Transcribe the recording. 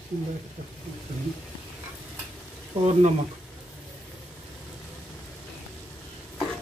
और नमक।